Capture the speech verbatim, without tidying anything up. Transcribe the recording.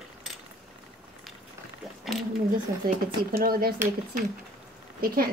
Move this one so they could see. Put it over there so they could see. They can't.